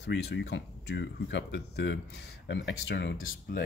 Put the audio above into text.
3, so you can't do hook up the external display.